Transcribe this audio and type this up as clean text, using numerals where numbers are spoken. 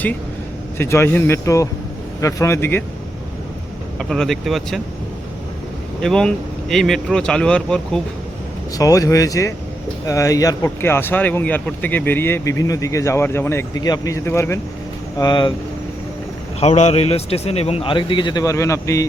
সেই জয় হিন্দ মেট্রো প্ল্যাটফর্মের দিকে আপনারা দেখতে পাচ্ছেন। এবং এই মেট্রো চালু হওয়ার পর খুব সহজ হয়েছে এয়ারপোর্টকে আসার এবং এয়ারপোর্ট থেকে বেরিয়ে বিভিন্ন দিকে যাওয়ার। যেমন একদিকে আপনি যেতে পারবেন হাওড়া রেলওয়ে স্টেশন এবং আরেক দিকে যেতে পারবেন আপনি।